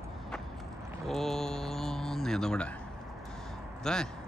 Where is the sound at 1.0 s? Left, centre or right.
Centre.